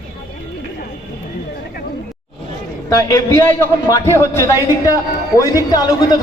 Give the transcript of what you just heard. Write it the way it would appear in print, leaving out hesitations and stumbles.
তা এফডিআই যখন মাঠে হচ্ছে, তাই এই দিকটা ওই দিকটা আলোকিত।